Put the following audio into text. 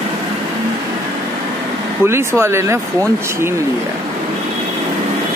Police वाले ने phone छीन लिया।